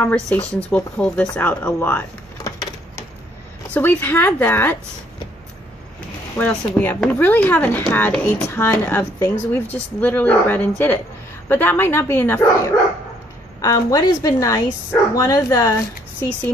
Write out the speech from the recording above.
Conversations will pull this out a lot. So we've had that. What else have we had? We really haven't had a ton of things. We've just literally read and did it. But that might not be enough for you. What has been nice, one of the CC.